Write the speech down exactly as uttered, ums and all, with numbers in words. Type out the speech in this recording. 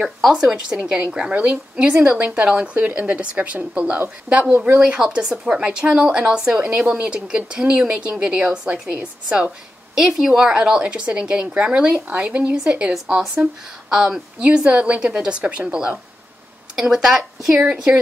You're also interested in getting Grammarly, using the link that I'll include in the description below. That will really help to support my channel and also enable me to continue making videos like these. So if you are at all interested in getting Grammarly, I even use it, it is awesome. Um, use the link in the description below. And with that, here, here.